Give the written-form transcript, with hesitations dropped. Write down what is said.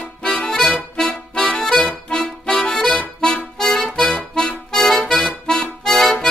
(no speech)